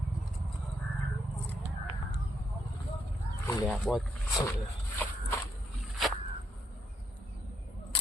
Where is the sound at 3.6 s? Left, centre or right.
Centre.